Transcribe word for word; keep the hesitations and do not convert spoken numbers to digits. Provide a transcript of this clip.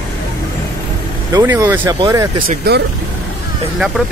Lo único que se apodera de este sector es la protesta.